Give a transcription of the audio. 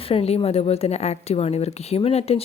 ഫ്രണ്ട്ലിയും അതുപോലെ തന്നെ ആക്റ്റീവാണ്. ഇവർക്ക് ഹ്യൂമൻ അറ്റൻഷൻ.